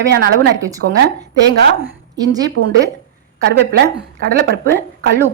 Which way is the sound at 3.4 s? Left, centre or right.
Right.